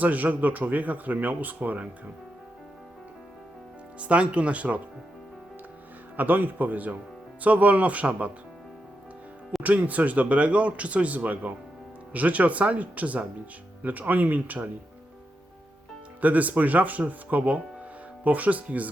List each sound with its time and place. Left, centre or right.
0.0 s speech: right
4.0 s speech: right
6.1 s speech: right
9.6 s speech: right
16.2 s speech: right